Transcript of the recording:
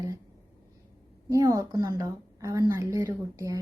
നീ ഓർക്കുന്നുണ്ടോ അവൻ നല്ലൊരു കുട്ടിയായിട്ട്?